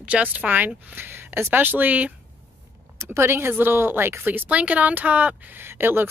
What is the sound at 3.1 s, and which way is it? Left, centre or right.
A woman's voice, right.